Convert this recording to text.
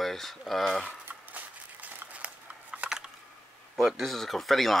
But this is a confetti line.